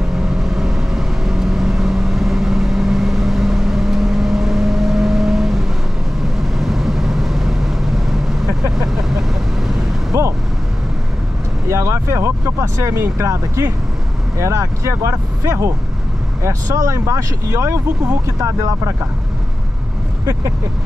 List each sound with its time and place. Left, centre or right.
0.1 s vehicle: centre
10.1 s vehicle: right
11.7 s vehicle: right
14.4 s speech: right